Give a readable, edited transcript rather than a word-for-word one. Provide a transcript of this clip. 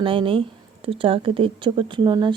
বানাই নেই, তো চা খেতে ইচ্ছে করছিল না।